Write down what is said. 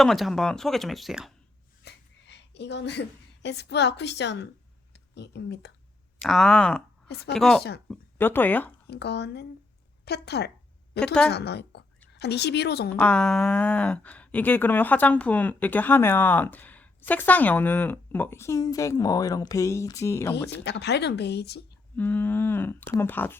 건지 한번 소개 좀 해주세요. 이거는 에스쁘아 쿠션입니다. 아, 이거 에스쁘아 쿠션. 몇 호예요? 이거는 페탈. 몇 페탈? 호인지는 안 나와 있고. 한 21호 정도? 아, 이게 그러면 화장품 이렇게 하면 색상이 어느 뭐 흰색 뭐 이런 거 베이지 이런 거. 베이지? 약간 밝은 베이지? 한번 봐주.